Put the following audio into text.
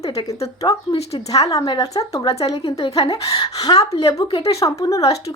এটা কিন্তু টক মিষ্টি ঝাল আমের আচার। তোমরা চাইলে কিন্তু এখানে হাফ লেবু কেটে সম্পূর্ণ রসটুকু।